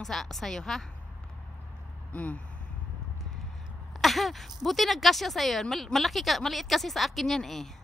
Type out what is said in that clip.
Sa'yo, ha? Buti nagkasya sa'yo. Malaki ka, maliit kasi sa akin yan eh.